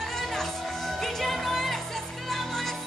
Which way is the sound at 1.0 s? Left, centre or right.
Centre.